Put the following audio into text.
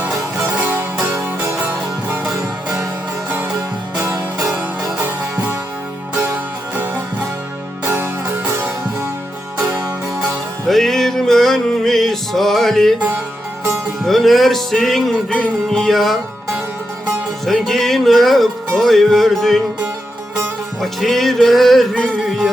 Değirmen misali dönersin dünya, zengine pay verdin, fakire rüya.